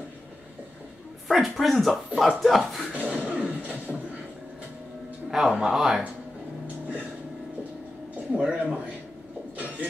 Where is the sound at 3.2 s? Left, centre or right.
Right.